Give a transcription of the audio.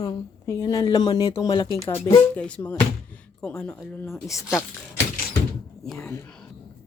Ayan ang laman nitong malaking cabinet, guys. Mga kung ano-ano ng stock. Yan.